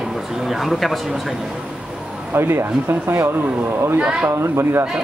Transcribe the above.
यो हाम्रो क्यापासिटीमा छैन। अहिले हामी सँगसँगै अरू अरू अस्पतालमा पनि बनिरहेछ।